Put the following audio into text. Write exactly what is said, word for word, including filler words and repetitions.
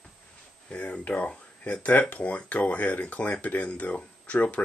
And uh, at that point, go ahead and clamp it in the drill press.